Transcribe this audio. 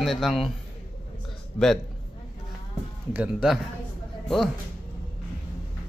Nilang bed. Ganda. Oh.